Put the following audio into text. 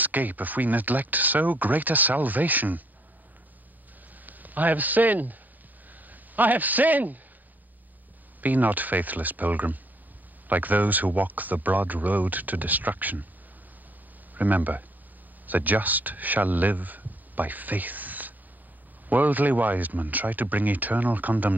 Escape if we neglect so great a salvation. I have sinned. I have sinned. Be not faithless, pilgrim, like those who walk the broad road to destruction. Remember, the just shall live by faith. Worldly wise men try to bring eternal condemnation.